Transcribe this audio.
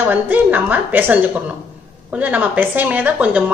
வந்து நம்ம பிசைஞ்சுக்கிறணும். கொஞ்சம் நம்ம பிசையுமே தான் கொஞ்சம்.